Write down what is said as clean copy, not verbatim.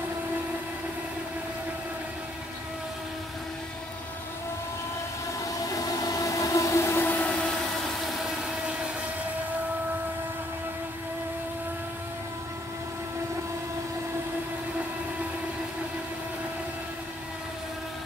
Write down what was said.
(no speech)